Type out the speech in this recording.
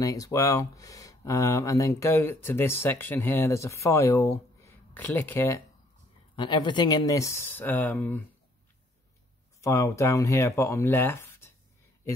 As well. And then go to this section here. There's a file, click it, and everything in this file down here, bottom left, is